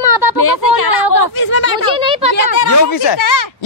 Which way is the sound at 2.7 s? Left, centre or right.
Left.